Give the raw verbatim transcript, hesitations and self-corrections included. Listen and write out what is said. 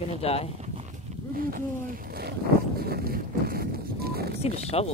Gonna die. We're gonna die. I just need a shovel.